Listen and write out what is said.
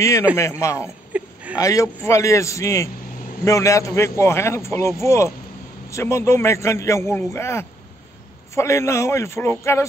Meu irmão. Aí eu falei assim, meu neto veio correndo, falou, vô, você mandou o mecânico em algum lugar? Falei, não. Ele falou, o cara